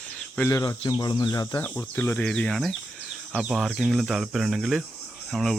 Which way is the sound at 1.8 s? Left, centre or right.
Left.